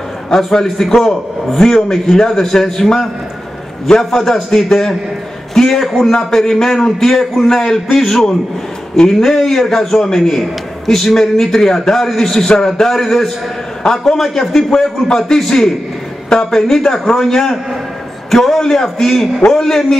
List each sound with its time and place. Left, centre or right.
0.3 s a man's voice: centre
6.1 s a man's voice: centre
6.5 s a man's voice: centre